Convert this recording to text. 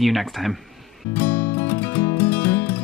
See you next time.